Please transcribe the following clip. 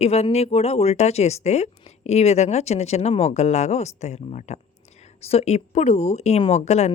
ఇవన్నీ కూడా ఉల్టా చేస్తే ఈ విధంగా చిన్న చిన్న మొగ్గల్లాగా వస్తాయన్నమాట. సో ఇప్పుడు ఈ మొగ్గలన్నీ.